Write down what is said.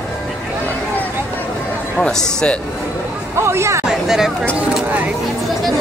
I want to sit. Oh yeah, that I first tried.